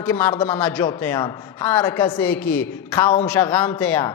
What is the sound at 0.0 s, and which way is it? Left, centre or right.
A man's voice, centre.